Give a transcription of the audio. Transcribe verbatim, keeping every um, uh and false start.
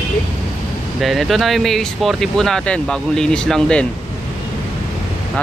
Then ito na yung Mio Sporty po natin, bagong linis lang din.